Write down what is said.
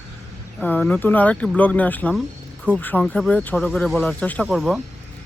নতুন আরেকটি ব্লগ নিয়ে আসলাম। খুব সংক্ষেপে ছোট করে বলার চেষ্টা করব।